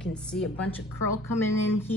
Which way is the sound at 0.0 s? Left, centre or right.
Centre.